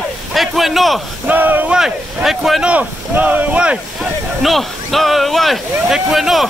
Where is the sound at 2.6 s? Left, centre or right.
Centre.